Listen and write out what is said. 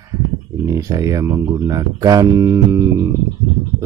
Ini saya menggunakan.